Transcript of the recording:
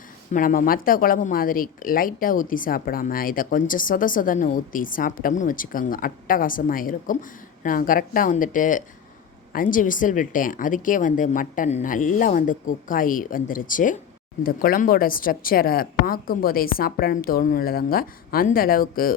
நம்ம மற்ற குழம்பு மாதிரி லைட்டாக ஊற்றி சாப்பிடாம இதை கொஞ்சம் சொத சொதன்னு ஊற்றி சாப்பிட்டோம்னு வச்சுக்கோங்க, அட்டகாசமாக இருக்கும். நான் கரெக்டாக வந்துட்டு 5 விசில் விட்டேன். அதுக்கே வந்து மட்டன் நல்லா வந்து குக்காகி வந்துருச்சு. இந்த குழம்போட ஸ்ட்ரக்சரை பார்க்கும்போதே சாப்பிடணும்னு தோணுலதாங்க, அந்த அளவுக்கு.